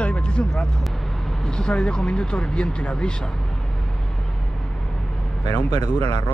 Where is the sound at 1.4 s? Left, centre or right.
Left.